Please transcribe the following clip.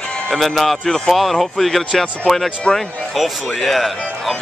And then through the fall, and hopefully you get a chance to play next spring. Hopefully, yeah.